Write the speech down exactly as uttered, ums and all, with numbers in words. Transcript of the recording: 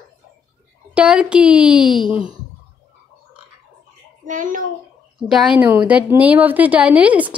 Turkey. Nano. Dino. The name of the dino is